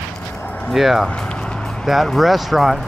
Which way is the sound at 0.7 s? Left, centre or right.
Centre.